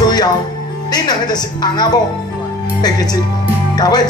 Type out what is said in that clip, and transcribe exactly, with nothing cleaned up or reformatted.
最后，恁两个就是翁仔某，会记得，共我。